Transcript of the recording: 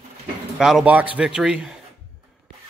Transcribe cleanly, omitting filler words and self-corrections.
Battle Box victory.